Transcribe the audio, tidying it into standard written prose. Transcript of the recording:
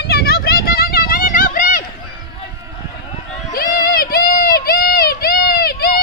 No break, Ananya, no break. D, D, D, D, D.